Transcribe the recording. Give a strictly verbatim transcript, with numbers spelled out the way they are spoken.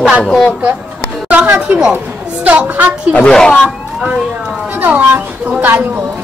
八個嘅。索克天王，索克天王啊！呢度啊，中間呢個。